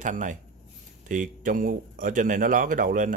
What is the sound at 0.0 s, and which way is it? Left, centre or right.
Speech, right.